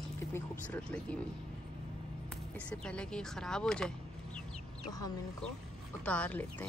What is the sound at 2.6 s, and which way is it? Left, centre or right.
Speech, centre.